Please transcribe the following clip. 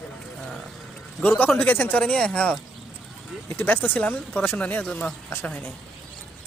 গরু কখন ঢুকেছেন চরে নিয়ে? হ্যাঁ, একটু ব্যস্ত ছিলাম পড়াশোনা নিয়ে, জন্য আসা হয়নি।